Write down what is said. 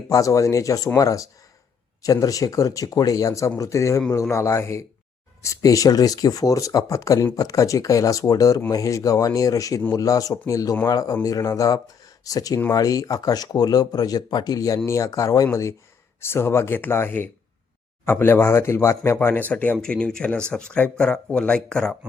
5 वाजण्याच्या सुमारास चंद्रशेखर चिकोडे यांचा मृतदेह मिळून आला आहे. Special rescue force आपत्कालीन पथकाचे कैलास वडर, महेश गव्हाणे, रशीद मुल्ला, स्वप्नील धुमाळ, अमीर नदाफ, सचिन माळी, आकाश कोलप, रजत पाटील यांनी या कारवाईमध्ये सहभाग घेतला आहे. आपल्या भागातील बातम्या पाहण्यासाठी आमचे news channel subscribe करा व लाईक करा.